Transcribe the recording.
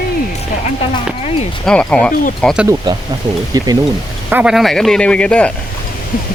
แต่อันตราย เอ้าเหรออ๋อ สะดุด อ๋อสะดุดเหรอโอ้โหคิดไปนู่นเอ้าไปทางไหนกันดี navigator?